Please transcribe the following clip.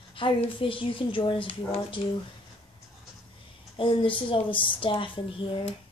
Hi Rufus, you can join us if you want to. And then this is all the staff in here.